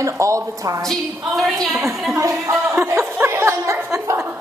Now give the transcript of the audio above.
All the time. G13. Oh, there's Kaylin working.